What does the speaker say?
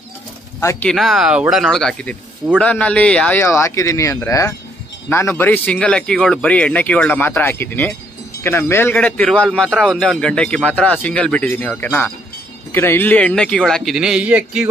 ಅಕ್ಕಿನ ಉಡನೊಳಗೆ ಹಾಕಿದ್ದೀನಿ. ಉಡನಲ್ಲಿ ಯಾವ್ಯಾವ ಹಾಕಿದ್ದೀನಿ ಅಂದರೆ, ನಾನು ಬರೀ ಸಿಂಗಲ್ ಅಕ್ಕಿಗಳು, ಬರೀ ಎಣ್ಣಕ್ಕಿಗಳನ್ನ ಮಾತ್ರ ಹಾಕಿದ್ದೀನಿ, ಓಕೆನಾ. ಮೇಲ್ಗಡೆ ತಿರುವಾಲ್ ಮಾತ್ರ ಒಂದೇ ಒಂದು ಗಂಡಕ್ಕಿ ಮಾತ್ರ ಸಿಂಗಲ್ ಬಿಟ್ಟಿದ್ದೀನಿ, ಓಕೆನಾ. ಓಕೆನಾ, ಇಲ್ಲಿ ಎಣ್ಣಕ್ಕಿಗಳು ಹಾಕಿದ್ದೀನಿ. ಈ ಅಕ್ಕಿ.